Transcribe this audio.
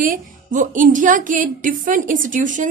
वो इंडिया के different institution.